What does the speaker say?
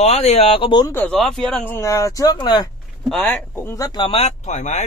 Gió thì có 4 cửa gió phía đằng trước này. Đấy, cũng rất là mát, thoải mái.